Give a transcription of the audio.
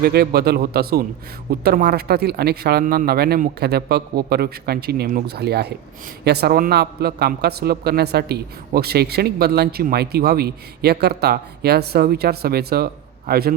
वेगवेगळे बदल होत असून उत्तर महाराष्ट्रातील अनेक शाळांना नव्याने मुख्याध्यापक व पर्यवेक्षकांची नेमणूक झाली आहे. या सर्वांना आपलं कामकाज सुलभ करण्यासाठी व शैक्षणिक बदलांची माहिती व्हावी याकरता या सहविचार सभेचं आयोजन.